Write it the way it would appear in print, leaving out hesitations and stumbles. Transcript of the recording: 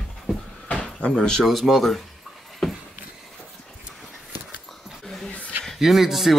I'm going to show his mother. You need to see